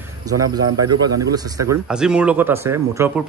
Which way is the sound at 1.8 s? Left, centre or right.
Centre.